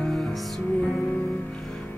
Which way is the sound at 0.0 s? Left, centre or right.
Centre.